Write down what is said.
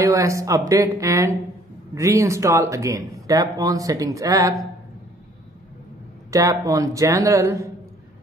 iOS update and reinstall again. Tap on settings app, tap on general.